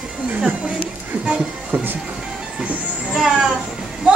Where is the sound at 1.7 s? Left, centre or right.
Right.